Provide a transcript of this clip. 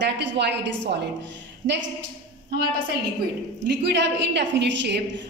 That is why it is solid. Next हमारे पास है liquid. Liquid have indefinite shape.